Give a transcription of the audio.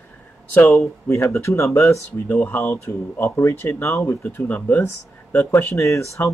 So we have the two numbers. We know how to operate it now with the two numbers. The question is, how